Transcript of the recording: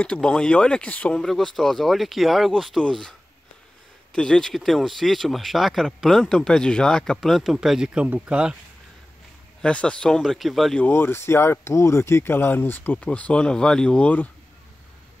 Muito bom. E olha que sombra gostosa, olha que ar gostoso. Tem gente que tem um sítio, uma chácara, planta um pé de jaca, planta um pé de cambucá. Essa sombra aqui vale ouro, esse ar puro aqui que ela nos proporciona vale ouro.